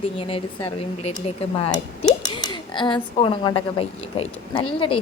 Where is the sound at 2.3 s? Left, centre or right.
Centre.